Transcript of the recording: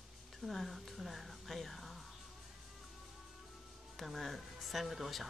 出来了，出来了！哎呀，等了3个多小。